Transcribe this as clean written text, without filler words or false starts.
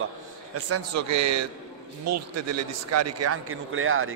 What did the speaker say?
Nel senso che molte delle discariche anche nucleari.